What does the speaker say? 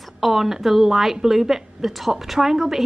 On the light blue bit, the top triangle bit.